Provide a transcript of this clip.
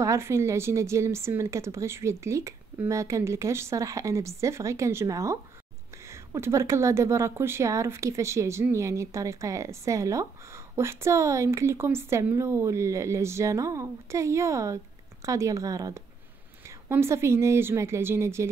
عارفين العجينة ديال المسمن كتبغي شوية دليك، ما كندلكهاش صراحة أنا بزاف، غير كنجمعها. وتبارك الله دابا راه كلشي عارف كيفاش يعجن، يعني الطريقة سهلة، وحتى يمكن لكم تستعملوا العجانه وحتى هي قاضيه الغرض. المهم صافي هنايا جمعت العجينة ديالي.